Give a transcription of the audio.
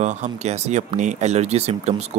हम कैसे अपने एलर्जी सिम्टम्स को।